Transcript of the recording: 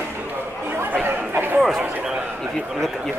Of course, if you look, you